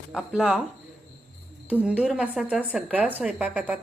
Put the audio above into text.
आपला धुंदूर मासाचा सगळा स्वयंपाक आता.